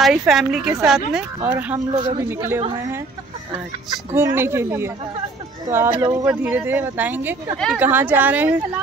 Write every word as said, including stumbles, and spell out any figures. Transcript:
सारी फैमिली के साथ में, और हम लोग अभी निकले हुए हैं घूमने के लिए। तो आप लोगों को धीरे धीरे बताएंगे कि कहाँ जा रहे हैं।